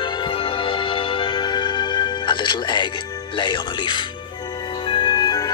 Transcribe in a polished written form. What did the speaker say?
A little egg lay on a leaf.